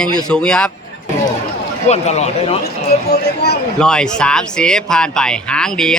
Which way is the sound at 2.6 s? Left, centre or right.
Left.